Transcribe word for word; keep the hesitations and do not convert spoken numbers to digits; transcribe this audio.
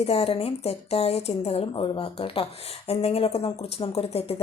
തെറ്റിദ്ധാരണയും തെറ്റായ ചിന്തകളും ഒഴിവാക്കുക കേട്ടോ. എന്തെങ്കിലുമൊക്കെ കുറിച്ച് നമുക്കൊരു തെറ്റിദ്ധാരണ.